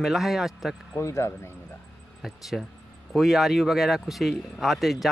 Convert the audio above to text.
मिला है आज तक? कोई लाभ नहीं मिला। अच्छा, कोई RU वगैरह कुछ आते?